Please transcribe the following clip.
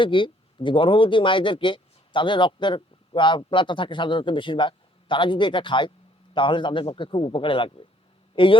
কি যে গর্ভবতী মায়েদেরকে তাদের রক্তের প্লাতা থাকে সাধারণত বেশিরভাগ, তারা যদি এটা খায় তাহলে তাদের পক্ষে খুব উপকারে লাগবে। এই।